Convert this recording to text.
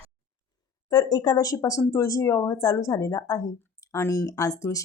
तर एकादशीपासून तुळशी विवाह चालू झालेला आहे आणि आज तुळशी.